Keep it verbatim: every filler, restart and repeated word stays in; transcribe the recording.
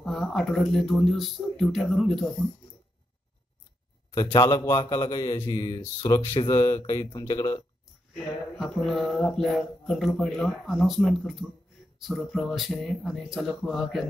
आठवड्यातले दोन दिवस ड्युट्या करून घेतो आपण. तर चालक वाहकाला काही अशी सुरक्षेचं काही तुमच्याकडं? आपण आपल्या कंट्रोल पॉईंटला अनाऊन्समेंट करतो सर्व प्रवाशांनी आणि चालक वाहक यांना.